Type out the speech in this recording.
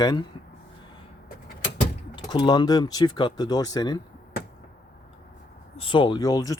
Kullandığım çift katlı dorsenin sol yolcu